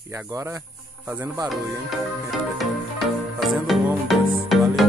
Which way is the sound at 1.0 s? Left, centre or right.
Right.